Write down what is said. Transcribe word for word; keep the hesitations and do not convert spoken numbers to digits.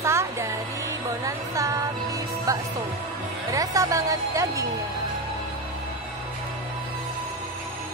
Dari Bonanza Beef Bakso. Berasa banget dagingnya.